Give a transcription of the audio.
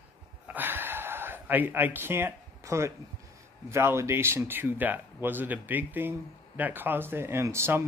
I can't put validation to that. Was it a big thing that caused it? And some